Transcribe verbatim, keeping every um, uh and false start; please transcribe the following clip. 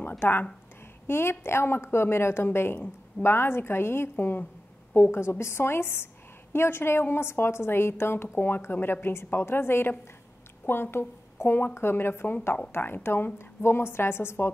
Tá? E é uma câmera também básica aí, com poucas opções. E eu tirei algumas fotos aí, tanto com a câmera principal traseira, quanto com a câmera frontal, tá? Então, vou mostrar essas fotos.